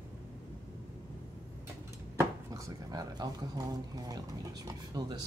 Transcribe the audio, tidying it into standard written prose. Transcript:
Looks like I'm out of alcohol in here. Let me just refill this.